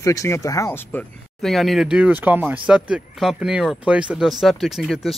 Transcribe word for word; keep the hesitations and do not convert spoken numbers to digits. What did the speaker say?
Fixing up the house, but the thing I need to do is call my septic company or a place that does septics and get this.